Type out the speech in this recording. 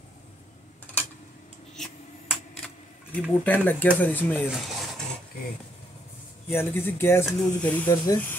ये बूटन लग गया सर इसमें, ये रहा। ओके। ये हल्की सी गैस लूज करी इधर से।